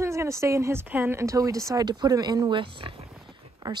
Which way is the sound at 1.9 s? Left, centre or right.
Right.